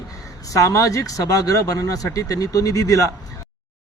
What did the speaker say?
सामाजिक सभागृह बनवण्यासाठी त्यांनी तो निधी दिला.